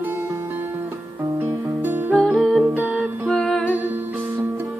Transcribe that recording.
Running backwards.